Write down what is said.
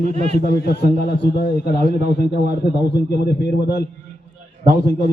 सुद्धा भेटलं, संघाला सुद्धा एका धावेने धावसंख्या वाढते. धावसंख्येमध्ये फेरबदल, धावसंख्या.